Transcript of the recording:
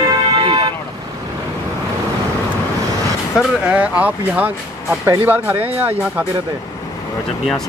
Sir आप पहली बार खा रहे हैं या यहाँ खाते रहते हैं? जब यहाँ।